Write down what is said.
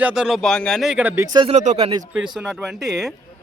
జాతరలో భాగంగానే ఇక్కడ బిగ్ సైజులతో కనిపిస్తున్నటువంటి